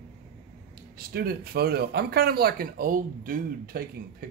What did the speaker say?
Student photo. I'm kind of like an old dude taking pictures.